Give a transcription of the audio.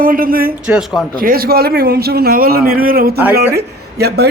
ఏమంటుంది? చేసుకో అంటుంది. చేసుకోవాలి, మీ వంశం నా వల్ల నిర్వీర్యం అవుతుంది కాబట్టి బయట.